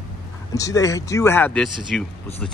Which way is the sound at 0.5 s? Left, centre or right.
Centre.